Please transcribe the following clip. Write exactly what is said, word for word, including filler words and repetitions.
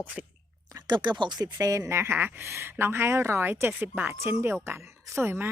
หกสิบ เกือบเกือบหกสิบเซนนะคะ น้องให้ร้อยเจ็ดสิบบาทเช่นเดียวกัน สวยมาก